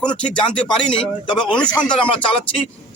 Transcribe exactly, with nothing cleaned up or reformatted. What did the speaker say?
এখনো ঠিক জানতে পারিনি, তবে অনুসন্ধান আমরা চালাচ্ছি।